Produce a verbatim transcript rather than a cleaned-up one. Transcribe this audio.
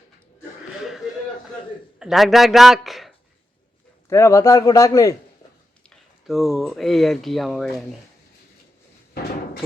ডাক ডাক ডাক, তেরা ভাতার কো ডাকলে। তো এই আর কি আমার এখানে।